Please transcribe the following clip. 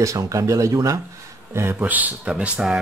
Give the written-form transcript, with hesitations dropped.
On canvia la lluna, pues, també està.